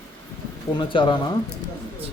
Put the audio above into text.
3.75 আনা।